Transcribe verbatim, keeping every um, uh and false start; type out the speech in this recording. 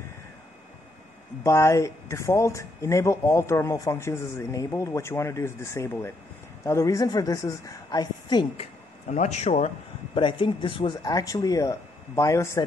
By default, enable all thermal functions is enabled. What you want to do is disable it. Now the reason for this is, I think, I'm not sure, but I think this was actually a BIOS setting.